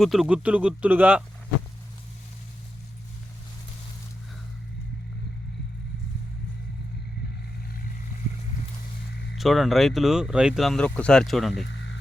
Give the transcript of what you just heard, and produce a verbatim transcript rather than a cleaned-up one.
గుత్తులు గుత్తులు గుత్తులుగా. చూడండి రైతులు, రైతులందరూ ఒక్కసారి చూడండి.